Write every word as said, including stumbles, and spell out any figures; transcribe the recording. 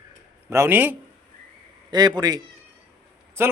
Brownie, ए पुरी. चल.